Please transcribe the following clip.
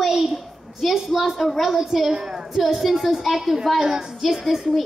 Wade just lost a relative to a senseless act of violence just this week.